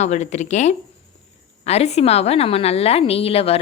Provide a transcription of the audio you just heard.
மாவு எடுத்திருக்கேன். அரிசி மாவை நம்ம நல்லா நெய்யில்.